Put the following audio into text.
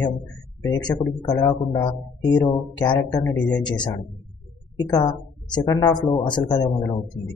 ప్రేక్షకుడికి కలగకుండా హీరో క్యారెక్టర్ని డిజైన్ చేశాడు. ఇక సెకండ్ హాఫ్లో అసలు కథ మొదలవుతుంది.